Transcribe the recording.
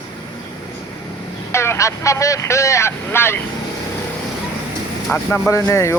8 নম্বর সে নাই। 8 নম্বরে নেই।